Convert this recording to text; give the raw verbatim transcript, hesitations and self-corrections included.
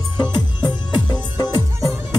(no speech)